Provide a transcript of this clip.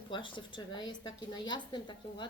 Płaszcz dziewczyny jest taki na jasnym, takim ładnym.